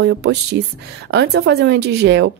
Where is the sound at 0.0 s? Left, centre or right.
Right.